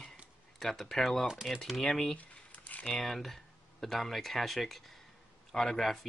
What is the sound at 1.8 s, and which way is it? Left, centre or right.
Speech, centre.